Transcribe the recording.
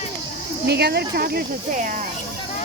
మీకందరికి chocolates వచ్చాయా?